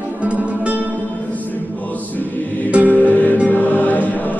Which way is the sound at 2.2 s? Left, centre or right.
Left.